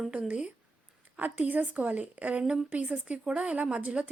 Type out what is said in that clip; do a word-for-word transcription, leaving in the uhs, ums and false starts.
ఉంటుంది, అది తీసేసుకోవాలి. రెండు పీసెస్కి కూడా ఇలా మధ్యలో.